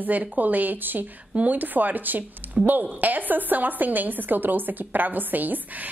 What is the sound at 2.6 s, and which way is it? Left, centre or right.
Speech, right.